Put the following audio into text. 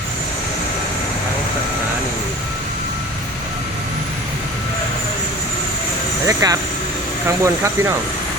ทางสถานี บรรยากาศ ข้างบนครับพี่น้อง